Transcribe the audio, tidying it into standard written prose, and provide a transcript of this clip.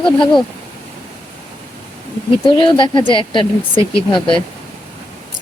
ভাগো। ভিতরেও দেখা যায় একটা ঢুকছে কিভাবে।